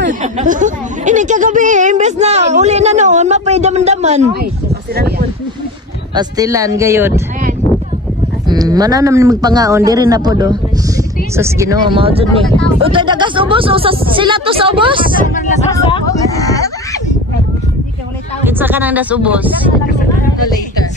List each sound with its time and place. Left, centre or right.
0.0 s speech: right
6.1 s speech: centre
8.5 s speech: centre
15.7 s speech: centre
18.4 s speech: centre